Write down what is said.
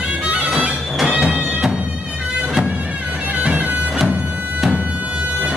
(no speech)